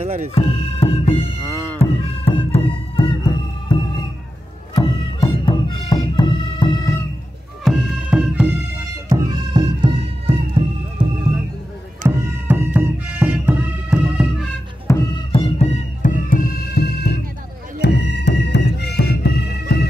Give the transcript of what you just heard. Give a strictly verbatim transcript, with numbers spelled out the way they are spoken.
Dólares. Ah.